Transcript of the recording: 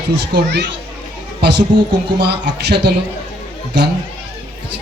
చూసుకోండి. పసుపు, కుంకుమ, అక్షతలు.